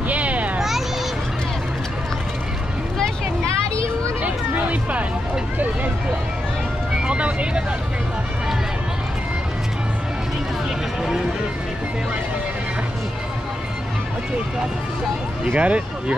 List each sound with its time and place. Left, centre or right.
0.1 s a sound: right
0.6 s children playing: centre
4.2 s music: right
7.0 s vehicle: right
15.5 s speech: right